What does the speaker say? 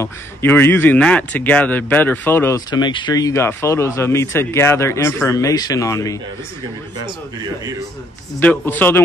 You were using that to gather better photos to make sure you got photos of me to gather information on me. Yeah, this is going to be the best video of you. So then